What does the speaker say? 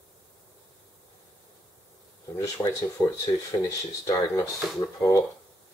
I'm just waiting for it to finish its diagnostic report.